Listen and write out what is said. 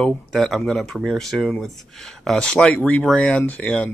that I'm going to premiere soon with a slight rebrand and